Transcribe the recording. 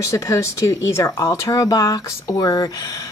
You're supposed to either alter a box or